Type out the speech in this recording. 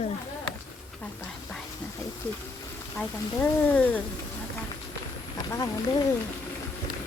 ไปไปไปนะคะ FC ไปกันเด้อนะคะ กลับบ้านกันเด้อ